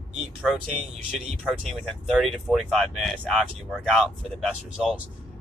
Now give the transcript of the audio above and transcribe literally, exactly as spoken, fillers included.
Eat protein. You should eat protein within thirty to forty-five minutes after you work out for the best results.